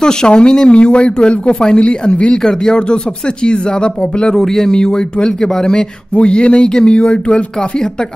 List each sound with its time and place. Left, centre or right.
0.0 s speech: left
2.4 s speech: centre
4.4 s speech: centre
6.1 s speech: left